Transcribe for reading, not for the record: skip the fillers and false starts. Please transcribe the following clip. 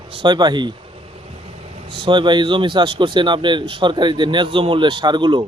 ছয় পাহি জমি চাষ করছেন। আপনার সরকারি যে ন্যায্য মূল্যের সারগুলো।